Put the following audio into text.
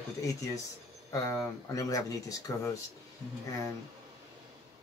With atheists. I normally have an atheist co-host, and.